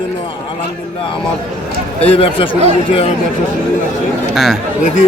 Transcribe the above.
জন্য আলহামদুলিল্লাহ আমার এই ব্যবসা শুরু করছে, আমার ব্যবসা শুরু আছে। হ্যাঁ। দেখি।